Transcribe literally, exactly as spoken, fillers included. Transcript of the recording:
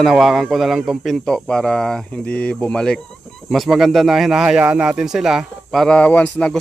Nawakan ko na lang tong pinto para hindi bumalik. Mas maganda na hinahayaan natin sila para once na gusto